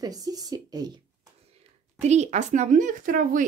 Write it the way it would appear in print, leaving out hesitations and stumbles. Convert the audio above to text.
CCA. Три основных травы.